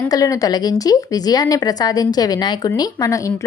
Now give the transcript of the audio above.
అడ్డంకులను తొలగించి విజయాన్ని ప్రసాదించే వినాయకుడిని మనం ఇంట్లో.